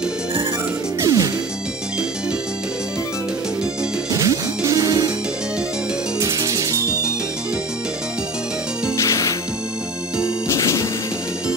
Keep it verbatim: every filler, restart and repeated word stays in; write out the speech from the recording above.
(no speech)